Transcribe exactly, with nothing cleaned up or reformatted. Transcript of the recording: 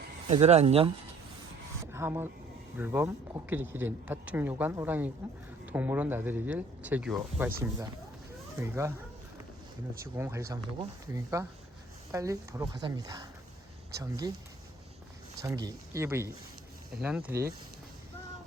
얘들아 안녕. 하모 물범, 코끼리, 기린, 팥죽요관, 호랑이곰, 동물원 나들이길, 재규어가 있습니다. 여기가 에너지공원 관리사무소고 여기가 빨리 보러 가자입니다. 전기, 전기, EV, electric.